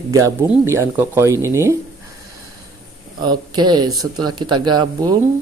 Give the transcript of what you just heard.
Gabung di Ankocoin ini. Oke, setelah kita gabung,